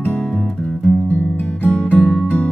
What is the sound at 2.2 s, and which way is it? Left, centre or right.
Music, left.